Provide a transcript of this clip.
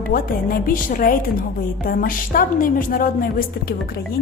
Роботи найбільш рейтингової та масштабної міжнародної виставки в Україні.